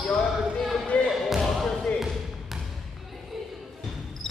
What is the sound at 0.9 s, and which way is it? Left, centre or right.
Basketball bounce, left.